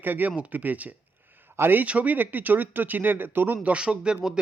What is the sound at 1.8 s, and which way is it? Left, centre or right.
Speech, right.